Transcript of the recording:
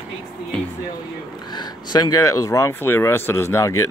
Hates the ACLU. Same guy that was wrongfully arrested is now getting